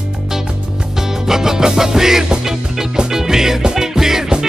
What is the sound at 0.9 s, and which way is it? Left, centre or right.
Music, centre.